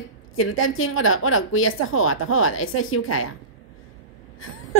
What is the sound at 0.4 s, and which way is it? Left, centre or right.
A woman's voice, left.